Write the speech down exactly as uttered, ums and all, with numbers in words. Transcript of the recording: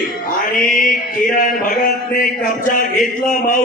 आणि किरण भगतने कब्जा घेतला. भाऊ.